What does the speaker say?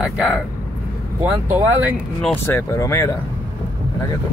Acá, ¿cuánto valen? No sé, pero mira. Mira que tú.